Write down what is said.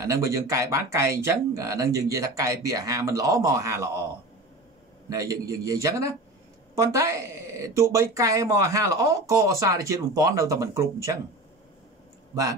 អាហ្នឹងបើយើងកែបានកែអញ្ចឹង អាហ្នឹងយើងនិយាយថាកែពីអាហារមិនល្អមកអាហារល្អណែ យើងនិយាយអញ្ចឹងណា។ ប៉ុន្តែទោះបីកែមកអាហារល្អ ក៏សារជាតិបំប៉ននៅតែមិនគ្រប់អញ្ចឹង បាទ។